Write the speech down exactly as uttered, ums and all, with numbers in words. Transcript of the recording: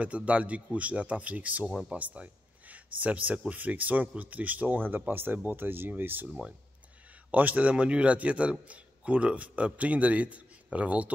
Të dalë dikush dhe ata frikësohen pastaj. Sepse kur frikësohen, kur trishtohen dhe pastaj bota e xhinëve i sulmojnë. Është edhe mënyra tjetër kur prindërit revoltohen.